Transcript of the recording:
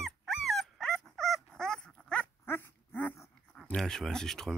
Ja, ich weiß, ich träume.